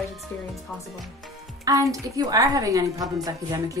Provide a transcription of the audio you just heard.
Experience possible. And if you are having any problems academically,